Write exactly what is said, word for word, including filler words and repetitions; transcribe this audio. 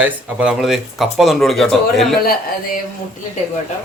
അപ്പോൾ നമ്മളിത് കപ്പ തൊണ്ട് കൊടുക്കാം കേട്ടോ. ചോറ് നമ്മള് അതേ മുട്ടിലിട്ടേക്കും കേട്ടോ.